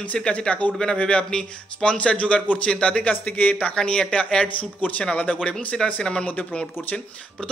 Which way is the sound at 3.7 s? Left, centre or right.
Left.